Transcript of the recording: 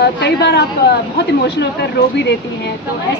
कई बार आप बहुत इमोशनल होकर रो भी देती हैं, तो।